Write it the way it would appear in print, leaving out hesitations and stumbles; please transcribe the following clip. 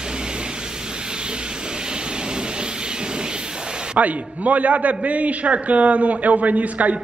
Aí, molhado é bem encharcando, é o verniz cair